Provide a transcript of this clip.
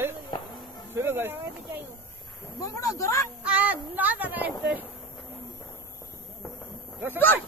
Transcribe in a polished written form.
ফিরে যাই। বোমটা ধরা। না না।